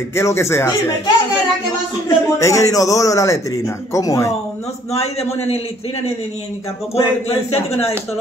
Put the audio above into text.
¿Qué es lo que se hace? Dime, ¿qué guerra que va a un demonio? ¿En el inodoro o la letrina? ¿Cómo es? No, no hay demonio ni en letrina, ni tampoco, ni en séptico, nada de eso.